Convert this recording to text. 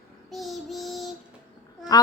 Baby.